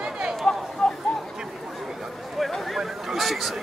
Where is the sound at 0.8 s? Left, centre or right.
Centre.